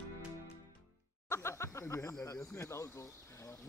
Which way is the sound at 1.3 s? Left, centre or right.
Left.